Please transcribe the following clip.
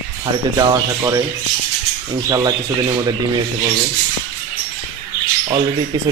হাঁড়িতে যাওয়া আসা করে। ইনশাল্লাহ কিছুদিনের মধ্যে ডিমে এসে পড়বে। অলরেডি কিছু।